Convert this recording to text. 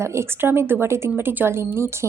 Extra আমি 2 বাটি 3 বাটি জল এমনিই খেয়ে।